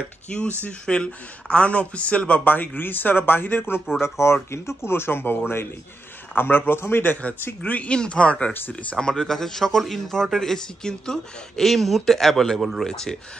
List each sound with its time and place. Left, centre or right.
0.3 s speech: left
4.0 s a man's voice: left
7.6 s speech: left
7.9 s speech: centre